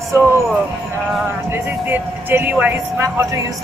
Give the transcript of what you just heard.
सो हामीले चाहिँ डेली वाइजमा अटो युज।